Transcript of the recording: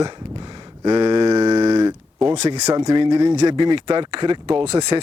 18 santim indirince bir miktar kırık da olsa ses.